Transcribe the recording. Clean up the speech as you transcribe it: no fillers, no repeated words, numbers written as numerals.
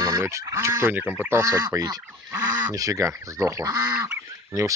Я чектоником пытался отпоить. Нифига, сдохла. Не успел.